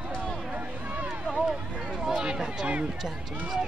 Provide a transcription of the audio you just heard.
Let's move back to move Jack to.